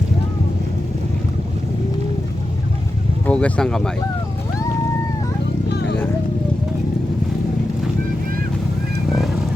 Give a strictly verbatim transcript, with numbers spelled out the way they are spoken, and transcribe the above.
Hugas ng kamay. Kaya.